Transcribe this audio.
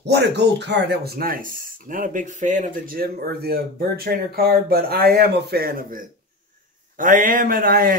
What a gold card. That was nice. Not a big fan of the gym or the bird trainer card, but I am a fan of it. I am and I